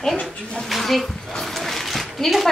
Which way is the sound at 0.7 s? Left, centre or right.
Centre.